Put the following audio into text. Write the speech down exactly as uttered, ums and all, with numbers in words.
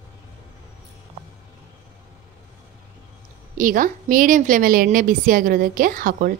ಈಗ ಮೀಡಿಯಮ್ ಫ್ಲೇಮಲ್ಲಿ ಎಣ್ಣೆ ಬಿಸಿಯಾಗಿರೋದಕ್ಕೆ ಹಾಕ್ಕೊಳ್ತಾ.